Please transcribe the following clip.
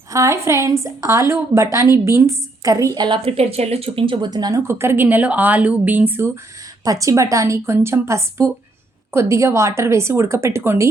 Hi friends, ఆలు బఠానీ beans curry ఎలా ప్రిపేర్ చేయాలో చూపించబోతున్నాను. కుక్కర్ గిన్నెలో ఆలు, బీన్సు, పచ్చి బఠానీ, కొంచెం పసుపు, కొద్దిగా వాటర్ వేసి ఉడకపెట్టుకోండి.